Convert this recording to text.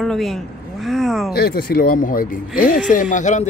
Bien. Wow. Este sí lo vamos a ver bien. Ese es más grande.